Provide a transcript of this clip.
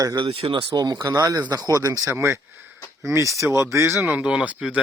Глядачі на своєму каналі. Знаходимося ми в місті Ладижин, он до у нас південний.